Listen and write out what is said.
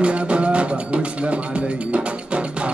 يا بابا وأسلم علي.